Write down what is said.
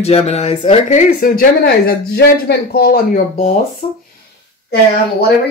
Geminis. Okay, so Geminis, a judgment call on your boss. And whatever.